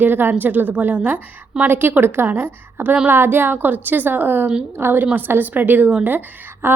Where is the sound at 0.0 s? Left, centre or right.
Right.